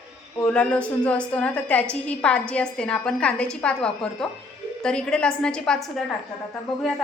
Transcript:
ओला लसूण जो असतो ना, तर त्याची ही पात जी असते ना, आपण कांद्याची पात वापरतो, तर इकडे लसणाची पातसुद्धा टाकतात. आता बघूयात.